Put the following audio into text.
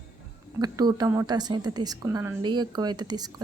ఒక 2 టమోటాస్ అయితే తీసుకున్నానండి, ఎక్కువైతే తీసుకో.